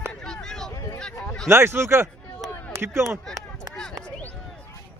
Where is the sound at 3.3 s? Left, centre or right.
Centre.